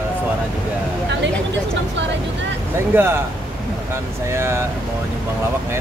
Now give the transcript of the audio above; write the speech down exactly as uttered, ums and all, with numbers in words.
Suara juga. Kali ini mungkin sumbang suara juga. Saya enggak, karena kan saya mau nyumbang lawak nggak.